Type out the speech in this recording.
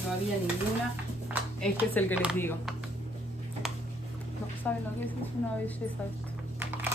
No había ninguna. Este es el que les digo. No saben lo que es, es una belleza esto.